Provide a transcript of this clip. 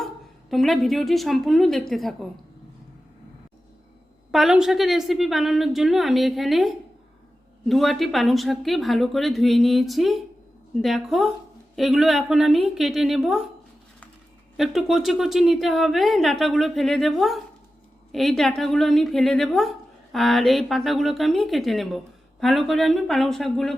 তোমরা ভিডিওটি সম্পূর্ণ দেখতে থাকো। পালং শাকের রেসিপি বানানোর জন্য আমি এখানে দুয়াটি পালং শাককে ভালো করে ধুয়ে নিয়েছি। দেখো, এগুলো এখন আমি কেটে নেব। একটু কচি কচি নিতে হবে, ডাঁটাগুলো ফেলে দেব। এই ডাঁটাগুলো আমি ফেলে দেব আর এই পাতাগুলোকে আমি কেটে নেব। ভালো করে আমি পালং শাকগুলো।